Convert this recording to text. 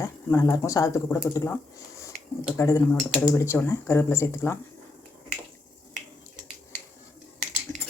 ரொம்ப நல்லாயிருக்கும். சாதத்துக்கு கூட தொட்டுக்கலாம். இப்போ கடுகு, நம்மளோட கடுகு வெடிச்ச உடனே கருவேப்பிலை சேர்த்துக்கலாம்.